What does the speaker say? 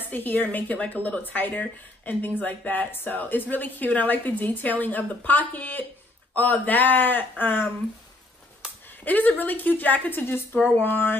It here and make it like a little tighter and things like that. So it's really cute. I like the detailing of the pocket, all that. It is a really cute jacket to just throw on.